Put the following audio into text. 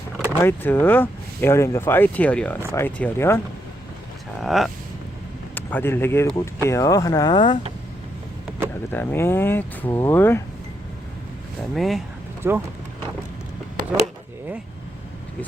White aerial입니다. White aerial, white aerial. 자, body를 4개 꽂을게요. 하나, 자, 그 다음에 둘, 그 다음에 앞쪽, 이렇게 두 개.